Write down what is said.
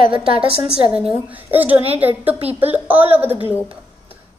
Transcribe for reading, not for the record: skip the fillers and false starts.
Tata Sons revenue is donated to people all over the globe.